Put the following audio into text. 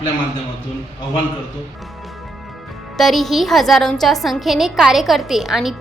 आपल्या माध्यमातून आव्हान करतो. तरीही हजारोंच्या संख्येने कार्यकर्ते आणि